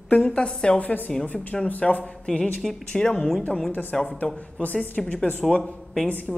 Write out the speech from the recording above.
Tanta selfie assim, não fico tirando selfie. Tem gente que tira muita, muita selfie. Então, se você é esse tipo de pessoa, pense que